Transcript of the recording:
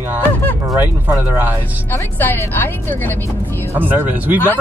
On right in front of their eyes. I'm excited. I think they're going to be confused. I'm nervous. We've never